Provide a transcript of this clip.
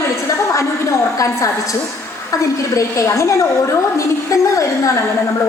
വിളിച്ചത്. അപ്പം അനൂപിനെ ഓർക്കാൻ സാധിച്ചു. അതെനിക്കൊരു ബ്രേക്കായി. അങ്ങനെയാണ് ഓരോ നിമിത്തങ്ങൾ വരുന്നതാണ്. അങ്ങനെ നമ്മൾ.